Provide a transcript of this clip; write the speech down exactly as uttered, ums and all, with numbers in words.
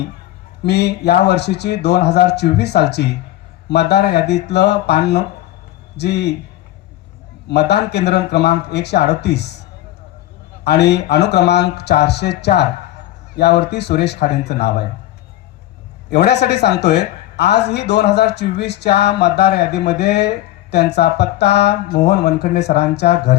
मी या वर्षीची दोन हजार चोवीस सालची मतदार यादीतलं पान जी मतदान केंद्र क्रमांक एकशे अडतीस आणि अनुक्रमांक चारशे चार यावरती सुरेश खाडेंचं नाव आहे. एवढ्यासाठी सांगतोय, आजही दोन हजार चोवीसच्या मतदार यादीमध्ये त्यांचा पत्ता मोहन वनखंडे सरांच्या घर.